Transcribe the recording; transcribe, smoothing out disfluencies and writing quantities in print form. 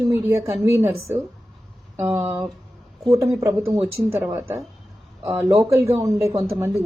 Media conveners కూటమి ప్రభుత్వం వచ్చిన తర్వాత లోకల్గా ఉండే కొంతమంది.